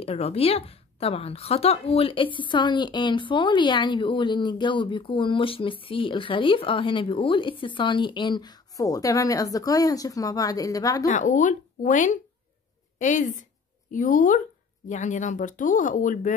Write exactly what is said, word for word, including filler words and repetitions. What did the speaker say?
الربيع، طبعا خطأ. بيقول it's sunny in fall، يعني بيقول ان الجو بيكون مشمس في الخريف. آه هنا بيقول it's sunny in fall. تمام يا أصدقائي، هنشوف مع بعض اللي بعده. هقول when is your، يعني number two، هقول.